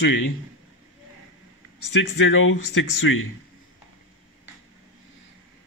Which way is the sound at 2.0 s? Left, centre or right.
Left.